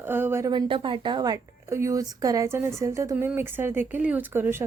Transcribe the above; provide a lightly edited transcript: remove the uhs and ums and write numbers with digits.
वरवंट पाटा यूज करायचा नसेल तर तुम्ही मिक्सर देखील यूज करू शकता.